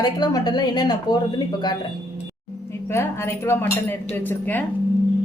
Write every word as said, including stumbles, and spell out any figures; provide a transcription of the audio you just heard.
அரை கிலோ மட்டனில் என்னென்ன போடுறதுன்னு இப்போ காட்டுறேன். இப்போ அரை கிலோ மட்டன் எடுத்து வச்சுருக்கேன்.